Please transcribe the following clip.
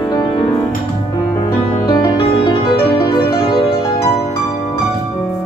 (no speech)